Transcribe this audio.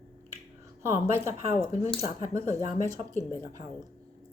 หอมใบกะเพราอ่ะเพื่อนๆจ๋าผัดมะเขือยาวแม่ชอบกลิ่นใบกะเพรา